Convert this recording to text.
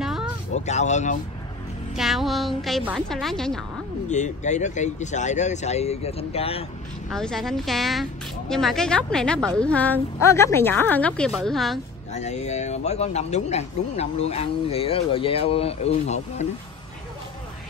Đó. Ủa cao hơn không? Cao hơn, cây bển sao lá nhỏ nhỏ. Cái gì? Cây đó cây xài đó, cái xài thanh ca. Ừ, xài thanh ca. Nhưng mà cái gốc này nó bự hơn. Gốc này nhỏ hơn, gốc kia bự hơn. Xài này mới có năm đúng nè, đúng năm luôn, ăn thì đó rồi gieo ương hột lên đó.